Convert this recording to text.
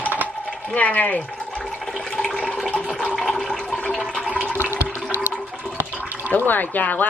Ngang này. Đúng rồi, chà qua.